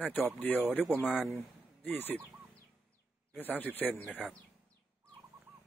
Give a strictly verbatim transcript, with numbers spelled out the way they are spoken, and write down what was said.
หน้าจอบเดียวลึกประมาณยี่สิบ หรือสามสิบเซนนะครับ